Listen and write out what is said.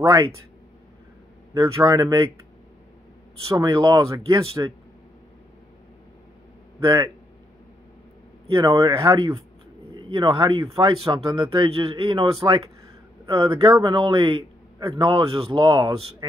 Right. They're trying to make so many laws against it that, you know, how do you fight something that they just, you know, it's like the government only acknowledges laws.